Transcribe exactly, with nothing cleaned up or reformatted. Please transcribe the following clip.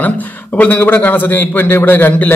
അപ്പോൾ നിങ്ങൾക്ക് ഇവിടെ കാണാൻ സാധിക്കും, ഇപ്പോൾ എന്റെ ഇവിടെ രണ്ട്.